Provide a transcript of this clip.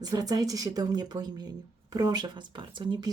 Zwracajcie się do mnie po imieniu. Proszę Was bardzo, nie piszcie.